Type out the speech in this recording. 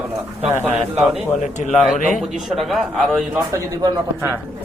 হ্যাঁ, টপ কোয়ালিটির লাহোরি। 2500 টাকা। আর ওই নটটা যদি পারেন, নটটা। হ্যাঁ।